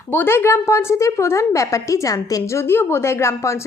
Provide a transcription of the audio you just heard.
বোদাই গ্রাম পঞ্চায়েতের প্রধান ব্যাপারটি জানতেন, যদিও বোদাই গ্রাম পঞ্চায়েত।